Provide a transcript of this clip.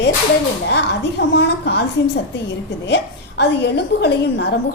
வேர்க்கடலையில் அதிகமான கால்சியம் சத்து இருக்குது. அது எலும்புகளையும் நரம்புகளையும்.